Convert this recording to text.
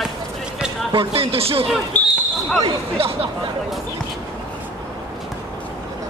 14 to shoot.